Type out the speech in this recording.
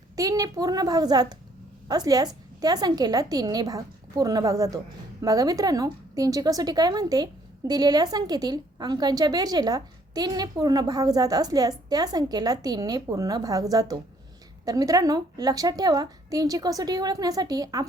3ने पूर्ण भाग जात असल्यास त्या संख्येला 3ने पूर्ण भाग जातो. बघा मित्रांनो, 3ची कसोटी काय म्हणते? दिलेल्या संख्येतील अंकांच्या बेरजेला 3ने पूर्ण भाग जात असल्यास त्या संख्येला 3ने पूर्ण भाग जातो. तर मित्रांनो, लक्षात ठेवा, 3ची कसोटी ओळखण्यासाठी.